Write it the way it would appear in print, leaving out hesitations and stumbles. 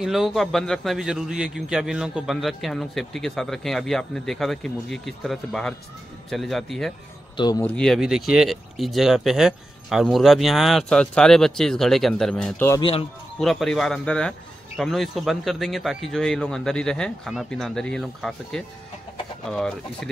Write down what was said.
इन लोगों को अब बंद रखना भी ज़रूरी है, क्योंकि अब इन लोगों को बंद रख के हम लोग सेफ्टी के साथ रखें। अभी आपने देखा था कि मुर्गी किस तरह से बाहर चले जाती है, तो मुर्गी अभी देखिए इस जगह पे है और मुर्गा भी यहाँ है और सारे बच्चे इस घड़े के अंदर में हैं। तो अभी हम पूरा परिवार अंदर है, तो हम लोग इसको बंद कर देंगे ताकि जो है ये लोग अंदर ही रहें, खाना पीना अंदर ही ये लोग खा सके। और इसलिए।